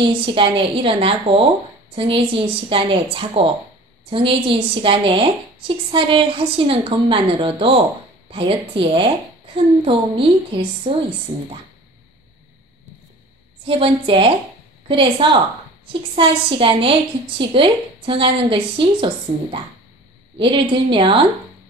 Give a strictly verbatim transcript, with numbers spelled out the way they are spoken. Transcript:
시간에 일어나고 정해진 시간에 자고 정해진 시간에 식사를 하시는 것만으로도 다이어트에 큰 도움이 될 수 있습니다. 세 번째, 그래서 식사 시간의 규칙을 정하는 것이 좋습니다. 예를 들면